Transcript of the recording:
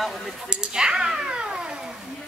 Ja!